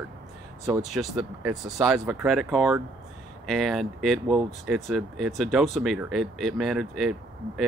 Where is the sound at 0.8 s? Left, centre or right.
Centre.